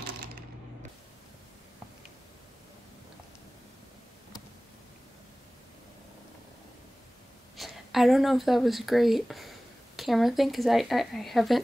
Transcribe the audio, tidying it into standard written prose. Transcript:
I don't know if that was a great camera thing because I haven't.